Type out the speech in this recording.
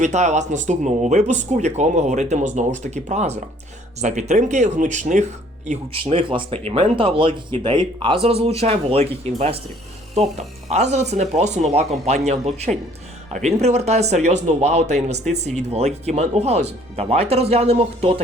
Вітаю вас в наступному випуску, в якому ми говоритимо знову ж таки про Азро. За підтримки гнучних і гучних власне імен та великих ідей, Азро залучає великих інвесторів. Тобто, Азро — це не просто нова компанія в блокчейні, а він привертає серйозну увагу та інвестиції від великих імен у галузі. Давайте розглянемо, хто